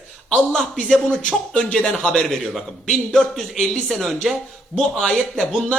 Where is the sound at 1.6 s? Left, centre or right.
Centre.